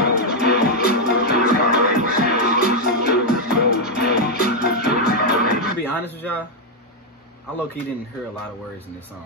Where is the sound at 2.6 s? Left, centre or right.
Left.